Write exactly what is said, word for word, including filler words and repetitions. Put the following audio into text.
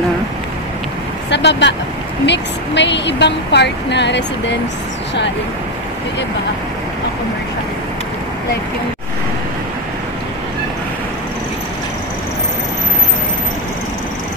Na. Sa baba, mix, may ibang part na residential. Yung iba, ang commercial. Like yung